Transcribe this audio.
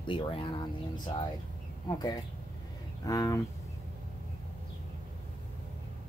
Ran on the inside. Okay.